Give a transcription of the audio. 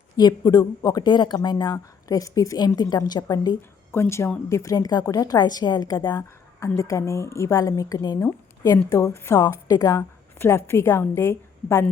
ఎప్పుడు ఒకటే రకమైన రెసిపీస్ ఏం తింటాం చెప్పండి, కొంచెం డిఫరెంట్గా కూడా ట్రై చేయాలి కదా. అందుకని ఇవాళ మీకు నేను ఎంతో సాఫ్ట్గా ఫ్లఫీగా ఉండే బన్.